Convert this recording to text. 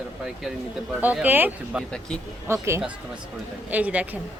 পাইকারি নিতে পারবে। আমরা হচ্ছে বানিয়ে থাকি, কাস্টমাইজ করে থাকি। এই যে দেখেন।